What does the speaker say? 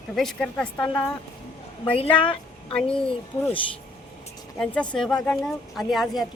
प्रवेश करत असताना महिला आणि पुरुष यांच्या सहभागानं आम्ही आज या.